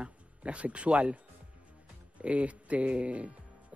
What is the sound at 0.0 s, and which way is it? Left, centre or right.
Speech, right.